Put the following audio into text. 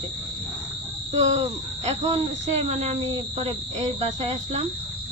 তো এখন সে মানে আমি পরে এই বাসায় আসলাম।